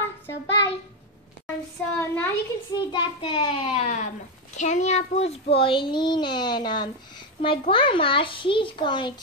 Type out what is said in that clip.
So bye. So now you can see that the candy apple is boiling, and my grandma, she's going